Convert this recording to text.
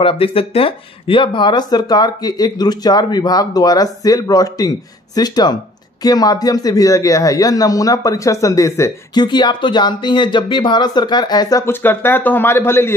पर आप देख सकते हैं, यह भारत सरकार के एक दूरसंचार विभाग द्वारा cell broadcasting system के माध्यम से भेजा गया है। यह नमूना परीक्षण संदेश है, क्योंकि आप तो जानते ही हैं जब भी भारत सरकार ऐसा कुछ करता है तो हमारे भले लिए।